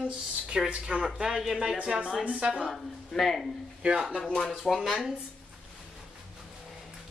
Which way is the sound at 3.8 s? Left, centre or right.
Right.